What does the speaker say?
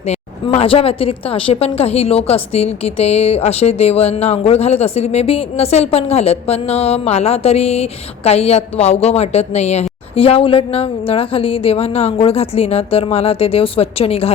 नाही. माझ्या व्यतिरिक्त असे पण काही लोक असतील की ते असे देवांना आंघोळ घालत असतील, मे बी नसेल पण घालत, पण मला तरी काही यात वावगं वाटत नाही आहे. या उलट ना नळाखाली देवांना आंघोळ घातली ना तर मला ते देव स्वच्छ निघाले.